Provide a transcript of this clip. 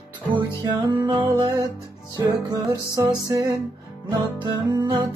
T'kujt janë nallet që kërsasin natën.